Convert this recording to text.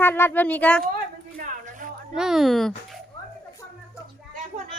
ทัดรัดแบบนี้ก็ โอ้ยมันสิหนาวแล้วเนาะ อืม แต่คน